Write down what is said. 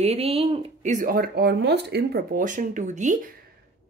Varying is or almost in proportion to the